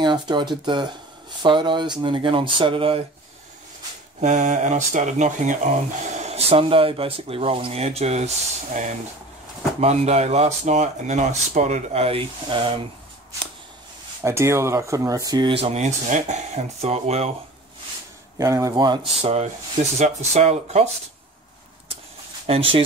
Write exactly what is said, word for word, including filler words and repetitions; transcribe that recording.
After I did the photos, and then again on Saturday, uh, and I started knocking it on Sunday, basically rolling the edges, and Monday last night, and then I spotted a, um, a deal that I couldn't refuse on the internet and thought, well, you only live once, so this is up for sale at cost, and she's